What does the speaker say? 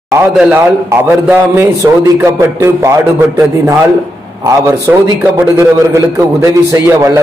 ஆதலால் அவர்தாமே சோதிக்கப்பட்டு பாடுபட்டதினால் அவர் சோதிக்கப்படுகிறவர்களுக்கு உதவி செய்ய வல்ல.